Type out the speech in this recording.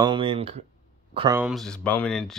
Bowman Chromes, just Bowman in